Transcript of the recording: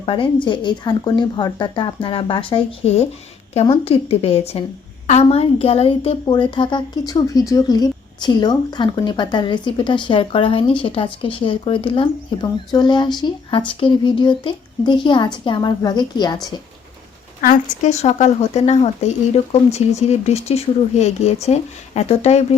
পারেন যে এই থানকুনি ভর্তাটা আপনারা বাসায় খেয়ে কেমন তৃপ্তি পেয়েছেন। আমার গ্যালারিতে পড়ে থাকা কিছু ভিডিও ক্লিপ ছিল, থানকুনি পাতার রেসিপিটা শেয়ার করা হয়নি, সেটা আজকে শেয়ার করে দিলাম। এবং চলে আসি আজকের ভিডিওতে, দেখি আজকে আমার ভ্লগে কি আছে। আজকে সকাল হতে না হতেই এইরকম ঝিরিঝিরি বৃষ্টি শুরু হয়ে গিয়েছে। এতটাই